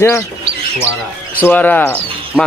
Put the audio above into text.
Ya. Suara. Suara.